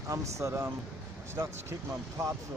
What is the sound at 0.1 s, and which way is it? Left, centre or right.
Speech, right.